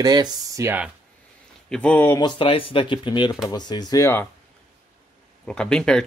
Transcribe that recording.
Grécia. Eu vou mostrar esse daqui primeiro para vocês verem, ó. Vou colocar bem perto.